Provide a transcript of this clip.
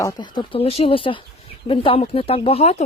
Тобто лишилося бентамок не так багато.